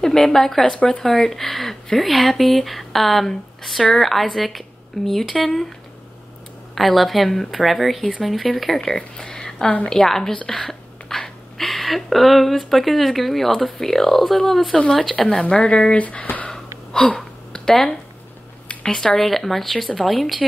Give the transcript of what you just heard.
It made my Cressworth heart very happy. Sir Isaac Mewton, I love him forever. He's my new favorite character. Yeah, I'm just, oh, this book is just giving me all the feels. I love it so much. And the murders. Whew. Then I started Monstrous Volume 2.